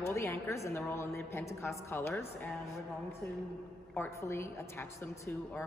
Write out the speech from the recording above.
All the anchors, and they're all in the Pentecost colors, and we're going to artfully attach them to our